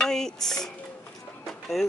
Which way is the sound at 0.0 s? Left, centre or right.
Centre.